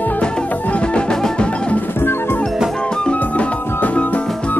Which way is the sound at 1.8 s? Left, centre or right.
Left.